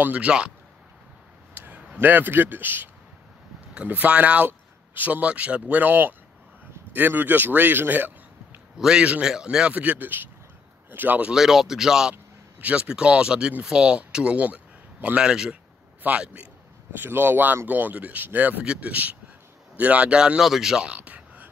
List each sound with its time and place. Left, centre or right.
0.0 s speech: right
1.5 s a sound: right
2.0 s speech: right
8.7 s a man's voice: centre
9.7 s speech: right
11.3 s speech: centre
12.5 s speech: right
15.1 s speech: centre
16.0 s speech: right
16.9 s speech: right
18.6 s speech: right
20.3 s speech: centre
20.9 s a sound: right